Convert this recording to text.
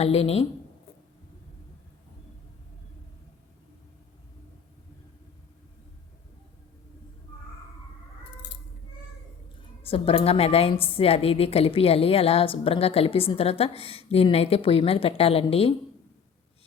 మళ్ళీని. శుభ్రంగా మెదాయించి అది ఇది కలిపియాలి. అలా శుభ్రంగా కలిపేసిన తర్వాత దీన్ని అయితే పొయ్యి మీద పెట్టాలండి.